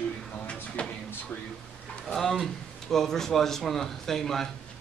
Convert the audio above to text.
Shooting the last few games for you? Well, first of all, I just want to thank my